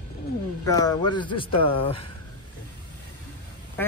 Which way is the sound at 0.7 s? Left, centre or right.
Centre.